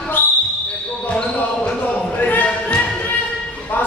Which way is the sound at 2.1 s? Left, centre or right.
Left.